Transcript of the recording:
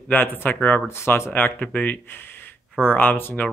That detector ever decides to activate for obviously no